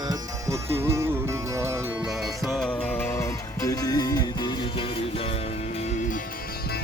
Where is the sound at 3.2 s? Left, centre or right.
Left.